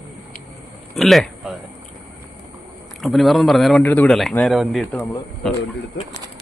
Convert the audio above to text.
അല്ലേ? അപ്പം ഇനി വേറെ ഒന്നും പറയാം, നേരെ വണ്ടി എടുത്ത് വിടല്ലേ? നേരെ വണ്ടി ഇട്ട് നമ്മൾ വണ്ടി എടുത്ത്.